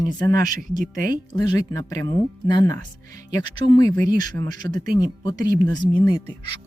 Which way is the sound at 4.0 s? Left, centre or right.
Right.